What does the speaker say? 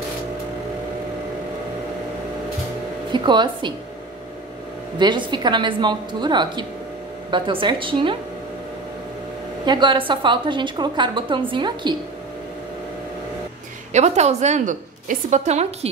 Ficou assim. Veja se fica na mesma altura, ó, aqui bateu certinho. E agora só falta a gente colocar o botãozinho aqui. Eu vou estar usando esse botão aqui.